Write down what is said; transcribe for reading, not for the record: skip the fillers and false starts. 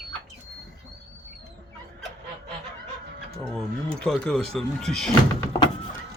Tamam, yumurta arkadaşlar müthiş.